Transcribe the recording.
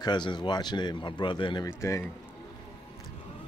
Cousins watching it, my brother and everything.